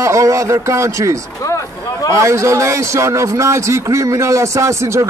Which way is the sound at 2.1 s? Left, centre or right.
Right.